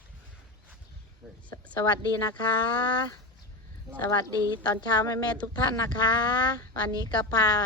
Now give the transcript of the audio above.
สวัสดีนะคะ สวัสดีตอนเช้าแม่ๆทุกท่านนะคะ วันนี้ก็พา